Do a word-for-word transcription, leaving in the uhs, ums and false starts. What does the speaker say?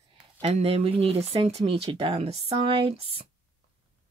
And then we need a centimetre down the sides.